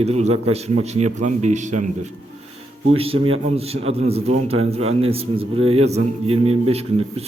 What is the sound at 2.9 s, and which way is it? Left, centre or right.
A man's voice, right.